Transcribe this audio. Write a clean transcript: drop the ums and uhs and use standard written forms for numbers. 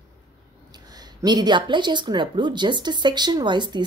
మీరు ఇది అప్లై చేసుకునేటప్పుడు just section wise.